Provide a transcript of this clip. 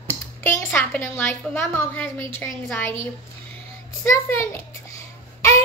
Things happen in life, but my mom has major anxiety. It's nothing.